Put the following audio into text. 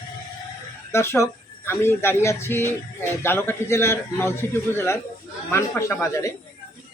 দর্শক, আমি দাঁড়িয়ে আছি ঝালকাঠি জেলার নলছিটি উপজেলার মানপাশা বাজারে।